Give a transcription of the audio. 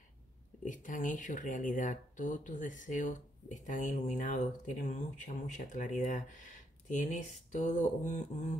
Están hechos realidad. Todos tus deseos están iluminados, tienen mucha, mucha claridad. Tienes todo un